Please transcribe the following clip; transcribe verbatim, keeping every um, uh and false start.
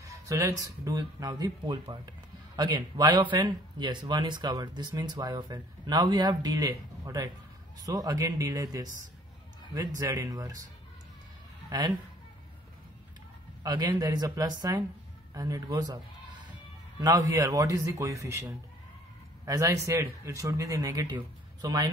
So let's do now the pole part. Again, y of n, yes, one is covered. This means y of n. Now we have delay, alright. So again delay this with z inverse, and again there is a plus sign and it goes up. Now here, what is the coefficient? As I said, it should be the negative. So minus